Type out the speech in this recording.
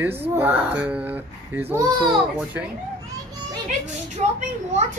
But he's also watching. It's dropping water.